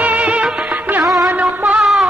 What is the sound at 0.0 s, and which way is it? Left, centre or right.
Music of bollywood, right.